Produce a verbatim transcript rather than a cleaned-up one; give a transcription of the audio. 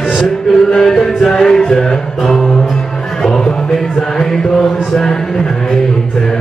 ฉันก็เลยตั้งใจจะตอบบอกความในใจของฉันให้เธอ